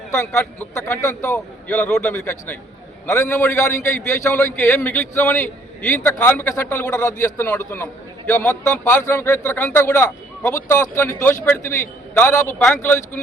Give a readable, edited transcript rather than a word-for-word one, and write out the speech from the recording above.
ముక్త కంఠంతో ఇలా రోడ్ల మీదకి వచ్చినాయి. నరేంద్ర మోడీ గారు ఇంకా ఈ దేశంలో ఇంకా ఏం మిగిలించామని ఇంత కార్మిక చట్టాలు కూడా రద్దు చేస్తున్నాం అడుగుతున్నాం. ఇలా మొత్తం పారిశ్రామికవేత్తలకంతా కూడా ప్రభుత్వ ఆస్తులన్నీ దోషిపెడితే దాదాపు బ్యాంకులో తీసుకున్న.